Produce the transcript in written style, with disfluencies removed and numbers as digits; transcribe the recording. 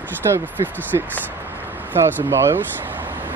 Just over 56,000 miles.